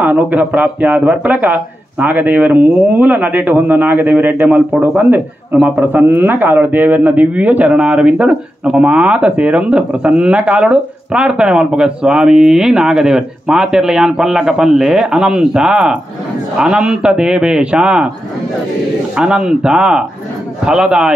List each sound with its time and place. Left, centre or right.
0.0 s speech: right
19.1 s speech: centre